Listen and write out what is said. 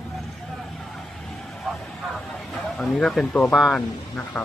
อันนี้ก็เป็นตัวบ้านนะครับ